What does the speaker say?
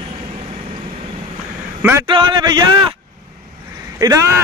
Metro वाले भैया इधर।